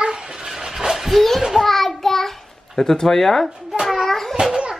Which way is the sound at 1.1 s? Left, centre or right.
Centre.